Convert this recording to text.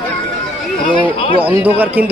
পুরো পুরো অন্ধকার কিন্তু।